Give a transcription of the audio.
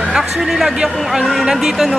Actually, lagi akong ano, nandito no.